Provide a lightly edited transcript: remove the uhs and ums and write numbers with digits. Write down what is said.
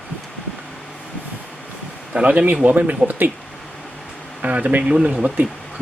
แต่เราจะมีหัวเป็นหัวพลาสติก จะเป็นรุ่นหนึ่งหัวพลาสติก